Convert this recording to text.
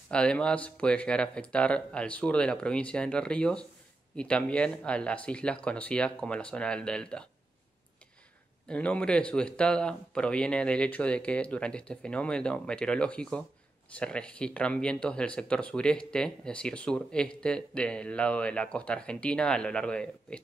Además, puede llegar a afectar al sur de la provincia de Entre Ríos y también a las islas conocidas como la zona del Delta. El nombre de sudestada proviene del hecho de que durante este fenómeno meteorológico se registran vientos del sector sureste, es decir, sureste del lado de la costa argentina a lo largo de